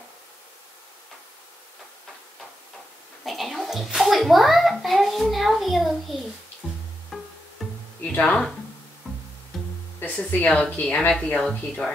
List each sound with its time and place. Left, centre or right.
3.3 s a child's voice: centre
6.6 s music: centre
8.0 s speech: centre
9.9 s speech: centre